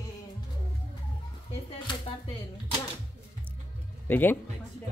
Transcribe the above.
Este es de parte del mexicano. ¿De quién?